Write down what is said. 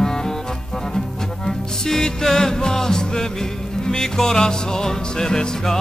Si te vas de mí, mi corazón se desgarra.